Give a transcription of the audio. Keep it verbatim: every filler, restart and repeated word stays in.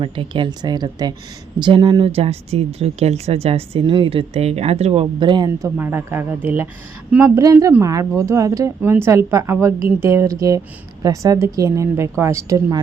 ಬಟ್ಟೆ ಕೆಲಸ ಇರುತ್ತೆ. ಜನನೂ ಜಾಸ್ತಿ ಇದ್ದರೂ ಕೆಲಸ ಜಾಸ್ತಿಯೂ ಇರುತ್ತೆ. ಆದರೆ ಒಬ್ಬರೇ ಅಂತೂ ಮಾಡೋಕ್ಕಾಗೋದಿಲ್ಲ. ಒಬ್ಬರೇ ಅಂದರೆ ಮಾಡ್ಬೋದು, ಆದರೆ ಒಂದು ಸ್ವಲ್ಪ ಅವಾಗಿನ ದೇವ್ರಿಗೆ ಪ್ರಸಾದಕ್ಕೆ ಏನೇನು ಬೇಕೋ ಅಷ್ಟನ್ನು.